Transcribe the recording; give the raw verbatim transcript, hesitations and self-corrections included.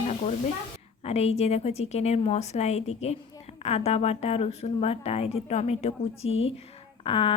করবে। আর এই যে দেখো চিকেনের মশলা, এইদিকে আদা বাটা, রসুন বাটা, এই যে টমেটো কুচি। আর।